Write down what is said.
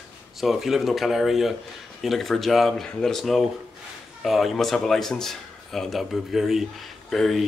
So if you live in the Ocala area, you're looking for a job, let us know. You must have a license. That would be very, very